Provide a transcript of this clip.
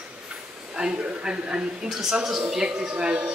Ein interessantes Objekt ist, weil